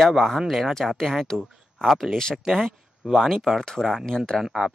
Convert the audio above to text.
वाहन लेना चाहते हैं तो आप ले सकते हैं। वाणी पर थोड़ा नियंत्रण आप।